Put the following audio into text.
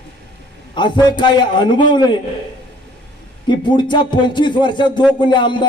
असं काही अनुभवलंय की पुढच्या 25 वर्षात जो कोणी आमदार.